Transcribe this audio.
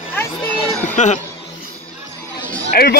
Hi, Steve. Everybody.